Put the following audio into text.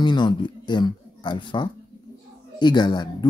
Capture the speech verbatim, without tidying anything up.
Déterminant de M alpha égale à.